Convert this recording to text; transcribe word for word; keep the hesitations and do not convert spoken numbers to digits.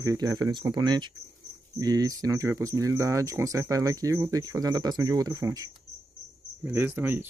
Ver aqui a referência do componente. E se não tiver possibilidade de consertar ela aqui, eu vou ter que fazer a adaptação de outra fonte. Beleza? Então é isso.